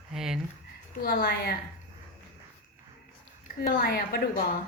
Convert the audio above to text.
เห็น ตัวอะไรอ่ะ คืออะไรอ่ะปลาดุกเหรอ?